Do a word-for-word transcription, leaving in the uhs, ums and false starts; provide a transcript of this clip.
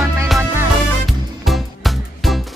อนไหมร้อนมาก